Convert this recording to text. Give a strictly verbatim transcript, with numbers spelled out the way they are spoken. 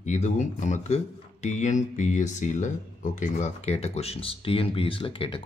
இதுவும் நமக்கு டிஎன்பிஎஸ்சியில், ஓகேங்களா, கேட்ட கொஷின்ஸ். டிஎன்பிஎஸ்சியில் கேட்ட.